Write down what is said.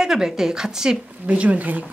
백을 멜 때 같이 매주면 되니까.